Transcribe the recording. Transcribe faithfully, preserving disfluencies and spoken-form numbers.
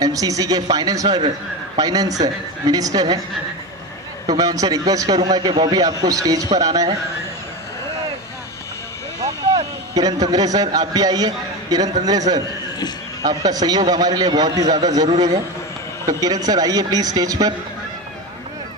MCC के finance और finance minister हैं, तो मैं उनसे रिक्वेस्ट करूंगा कि बॉबी आपको स्टेज पर आना है। किरण तंद्रे सर, आप भी आइए। किरण तंद्रे सर, आपका सहयोग हमारे लिए बहुत ही ज़्यादा ज़रूरी है, तो किरण सर आइए प्लीज स्टेज पर।